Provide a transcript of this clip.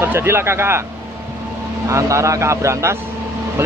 Terjadilah KKA antara KA Brantas.